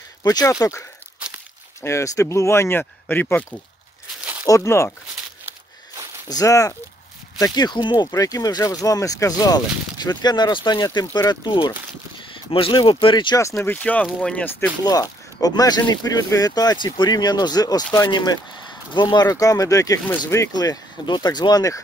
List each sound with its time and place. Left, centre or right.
0.2 s speech: left
0.5 s speech: left
2.8 s speech: left
4.5 s speech: left
6.2 s speech: left
7.3 s speech: left
8.2 s speech: left
13.4 s speech: left
13.7 s speech: centre
14.9 s speech: left
19.3 s speech: left